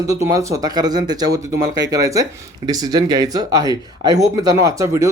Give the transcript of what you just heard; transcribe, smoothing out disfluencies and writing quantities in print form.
तर तुम्हाला स्वतः करायचं आणि त्याच्यावरती तुम्हाला काय करायचं आहे, डिसिजन घ्यायचं आहे. I hope मित्रांनो, आजचा व्हिडिओ.